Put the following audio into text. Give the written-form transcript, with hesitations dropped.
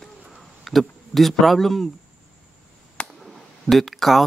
This problem that caused